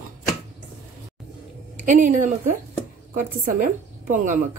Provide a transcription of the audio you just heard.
ഇനി നമുക്ക് കുറച്ച് സമയം പൊങ്ങാൻ വെക്കാം.